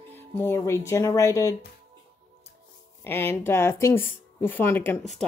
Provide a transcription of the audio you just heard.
More regenerated, and things you'll find are going to start.